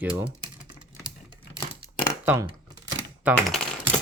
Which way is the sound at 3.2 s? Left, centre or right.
Centre.